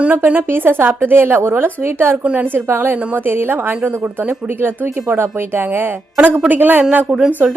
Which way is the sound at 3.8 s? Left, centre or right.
Right.